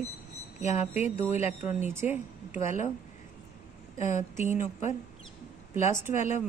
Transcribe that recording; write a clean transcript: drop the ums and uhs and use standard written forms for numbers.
यहाँ पे 2 इलेक्ट्रॉन नीचे 12, 3 ऊपर प्लस 12।